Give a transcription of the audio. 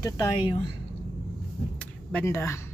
Dito tayo. Banda.